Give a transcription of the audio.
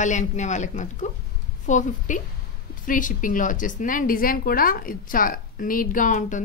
అనుకునే వాళ్ళకి మటుకు 450 ఫ్రీ షిప్పింగ్లో వచ్చేస్తుంది. అండ్ డిజైన్ కూడా నీట్గా ఉంటుంది.